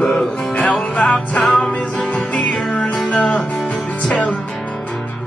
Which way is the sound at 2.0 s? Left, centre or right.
Left.